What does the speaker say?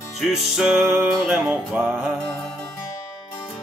Tu serais mon roi.